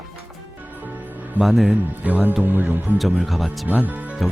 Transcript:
많은 애완동물 용품점을 가봤지만.